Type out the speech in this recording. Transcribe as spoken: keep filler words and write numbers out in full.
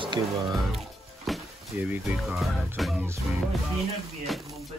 उसके बाद ये भी कोई कार्ड है चाइनीज़ में।